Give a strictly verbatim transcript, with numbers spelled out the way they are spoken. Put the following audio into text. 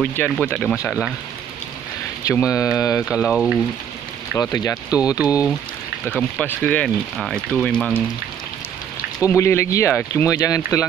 Hujan pun tak ada masalah. Cuma kalau kalau terjatuh tu, terhempas ke kan, ha, itu memang pun boleh lagi lah. Cuma jangan terlang.